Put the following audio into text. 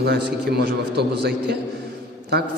Знаю, скільки може в автобус зайти. Так,